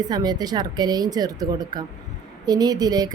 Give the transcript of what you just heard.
ഈ സമയത്ത് ശർക്കരയും ചേർത്ത് കൊടുക്കാം. ഇനി ഇതിലേക്ക്